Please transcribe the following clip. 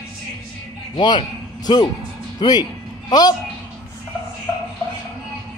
1, 2, 3, up.